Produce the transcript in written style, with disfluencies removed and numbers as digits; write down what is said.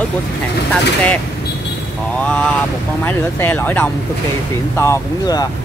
Của hãng Sasuke. Họ một con máy rửa xe lõi đồng cực kỳ xịn sò cũng như là.